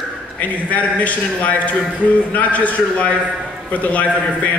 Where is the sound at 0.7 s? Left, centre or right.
Left.